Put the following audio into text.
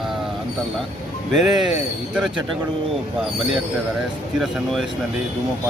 ಅಂತಲ್ಲ, ಬೇರೆ ಇತರ ಚಟಗಳು ಬಲಿಯಾಗ್ತಾ ಇದ್ದಾರೆ. ತೀರಾ ಸಣ್ಣ ವಯಸ್ಸಿನಲ್ಲಿ ಧೂಮಪಾನ.